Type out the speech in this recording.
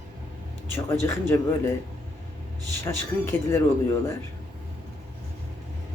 Çok acıkınca böyle şaşkın kediler oluyorlar.